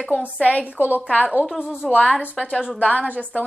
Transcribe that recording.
Você consegue colocar outros usuários para te ajudar na gestão.